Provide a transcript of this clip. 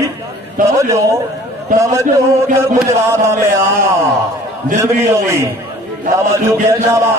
توجہ، توجہ ہو گیا گجرات والیا۔ زندگی ہوئی۔ شاباش، شاباش۔